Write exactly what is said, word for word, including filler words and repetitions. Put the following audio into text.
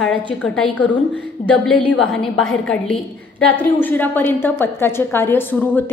झाडाची कटाई करून दबलेली वाहने बाहेर काढली. रात्री उशिरापर्यंत पथकाचे कार्य सुरू होते.